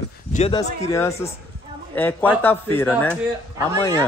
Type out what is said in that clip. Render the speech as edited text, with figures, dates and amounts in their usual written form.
Dia das Crianças é quarta-feira, né? Amanhã.